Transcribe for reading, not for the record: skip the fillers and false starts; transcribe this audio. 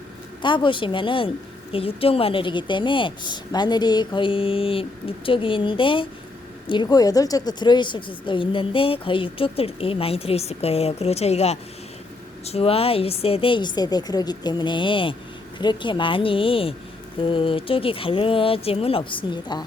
까보시면은 이게 육쪽 마늘이기 때문에 마늘이 거의 육쪽인데 7, 8쪽도 들어있을 수도 있는데 거의 육쪽들이 많이 들어있을 거예요. 그리고 저희가 주와 1세대, 2세대 그러기 때문에 그렇게 많이 그 쪽이 갈라짐은 없습니다.